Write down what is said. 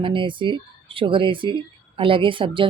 Lemon వేసి, sugar వేసి, అలాగే సబ్జా.